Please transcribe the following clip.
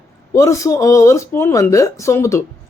ஒரு ஸ்பூன் வந்து சோம்புத்தூள்.